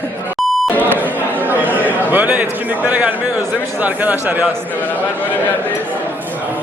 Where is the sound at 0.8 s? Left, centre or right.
Right.